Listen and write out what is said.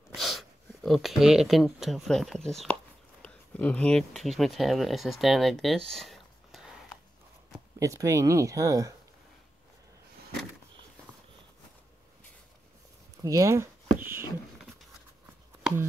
Okay, I can flat this in here to use my tablet as a stand like this. It's pretty neat, huh? Yeah. Sure.